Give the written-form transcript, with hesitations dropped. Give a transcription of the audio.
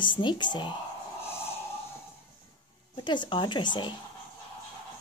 Snake say? What does Audra say?